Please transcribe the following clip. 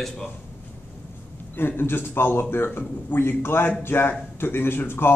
Baseball. And just to follow up there, were you glad Jack took the initiative to call?